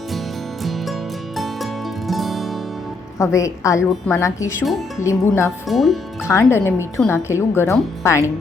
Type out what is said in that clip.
હવે આ લોટમાં નાખીશું લીંબુના ફૂલ, ખાંડ અને મીઠું નાખેલું ગરમ પાણી.